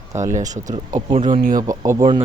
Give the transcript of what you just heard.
তাহলে শত্রুর অপূরণীয় বা অবর্ণনীয়।